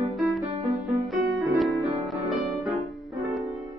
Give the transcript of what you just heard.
(no speech)